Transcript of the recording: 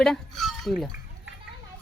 બેટા, પી લો.